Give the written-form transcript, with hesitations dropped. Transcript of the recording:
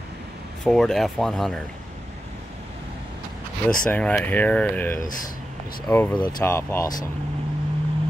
Ford F100. This thing right here is just over the top awesome.